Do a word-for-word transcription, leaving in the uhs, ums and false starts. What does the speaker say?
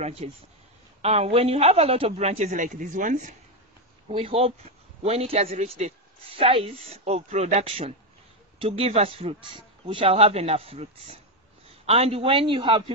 Branches. Uh, when you have a lot of branches like these ones, we hope when it has reached the size of production to give us fruits, we shall have enough fruits. And when you have